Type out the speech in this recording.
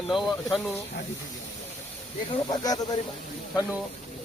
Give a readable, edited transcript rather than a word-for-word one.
9 96. 96.